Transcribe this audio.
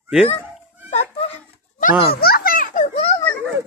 ये हाँ।